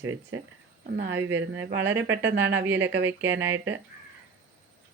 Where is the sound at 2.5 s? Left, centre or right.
Centre.